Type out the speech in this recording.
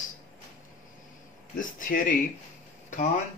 This theory can't